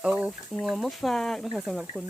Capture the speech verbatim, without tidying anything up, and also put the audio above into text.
เอางัวมาฝากนะคะสำหรับคน